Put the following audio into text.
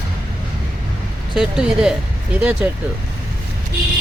చెట్టు ఇదే చెట్టు.